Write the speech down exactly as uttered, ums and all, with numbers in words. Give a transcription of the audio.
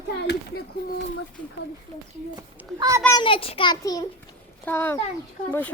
Terlikle kum olmasın, karışmasın. Aa, ben de çıkartayım. Tamam. Sen çıkart. Boş.